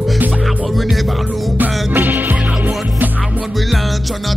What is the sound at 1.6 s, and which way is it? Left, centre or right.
Music, right.